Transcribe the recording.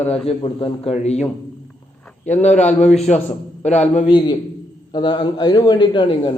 പരാജയപ്പെടുത്താൻ കഴിയും എന്ന ഒരു ആത്മവിശ്വാസം, ഒരു ആത്മവീര്യം, അത് അതിനു വേണ്ടിയിട്ടാണ് ഇങ്ങനെ.